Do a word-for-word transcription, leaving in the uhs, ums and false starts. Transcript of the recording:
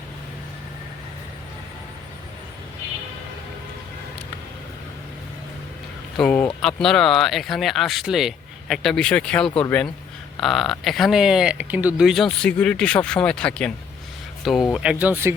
তো আপনারা এখানে আসলে একটা বিষয় খেয়াল করবেন, এখানে কিন্তু দুইজন সিকিউরিটি সব সময় থাকেন। তো একজন।